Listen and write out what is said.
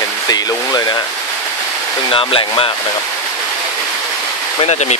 ห็นสีลุ้งเลยนะฮะ ซึ่งน้ำแรงมากนะครับ ไม่น่าจะมี